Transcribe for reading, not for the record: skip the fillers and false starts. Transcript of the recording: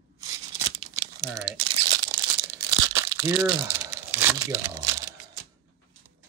All right, here we go.